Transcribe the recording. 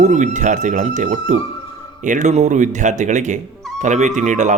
100 ವಿದ್ಯಾರ್ಥಿಗಳಂತೆ ಒಟ್ಟು 200 ವಿದ್ಯಾರ್ಥಿಗಳಿಗೆ ತರಬೇತಿ ನೀಡಲಾಗುತ್ತದೆ.